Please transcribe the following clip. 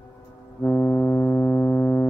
(no speech)